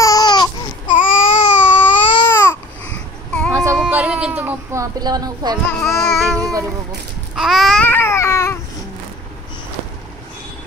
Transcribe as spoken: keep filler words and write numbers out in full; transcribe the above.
ହଁ, ସବୁ କରିବି, କିନ୍ତୁ ମୋ ପିଲାମାନଙ୍କୁ ଖୁଆଇବି, ମୁଁ ଦେଇଦେବି ଗରିବକୁ।